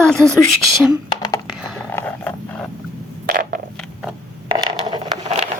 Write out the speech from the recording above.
Geldiniz 3 kişi.